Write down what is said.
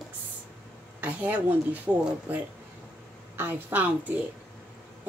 I had one before, but I found it.